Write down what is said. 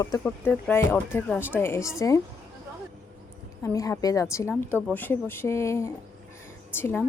করতে করতে প্রায় অর্ধেক রাস্তায় এসছে, আমি হাঁপিয়ে যাচ্ছিলাম। তো বসে বসে ছিলাম।